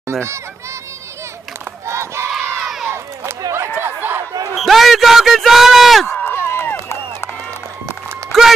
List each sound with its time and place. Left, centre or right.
0.0 s a child's voice: right
1.9 s crowd: right
2.6 s crowd: centre
3.5 s a sound: right
4.6 s a sound: centre
6.2 s run: left
8.3 s run: centre